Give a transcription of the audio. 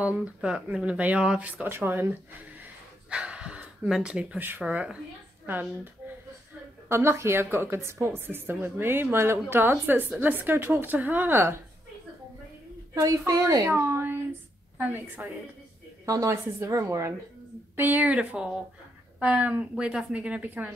On, but even if they are, I've just got to try and mentally push through it. And I'm lucky I've got a good support system with me, my little duds. Let's go talk to her. How are you feeling? Hi guys, I'm excited. How nice is the room we're in? Beautiful. We're definitely going to be coming